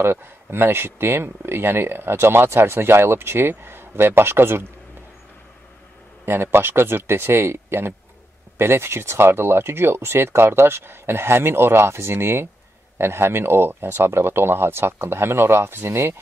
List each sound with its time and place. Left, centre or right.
0.0 s speech: right
6.2 s speech: right